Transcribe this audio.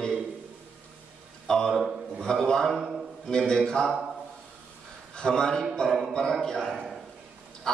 और भगवान ने देखा हमारी परंपरा क्या है।